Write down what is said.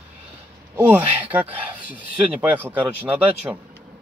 Ой, как сегодня поехал, короче, на дачу.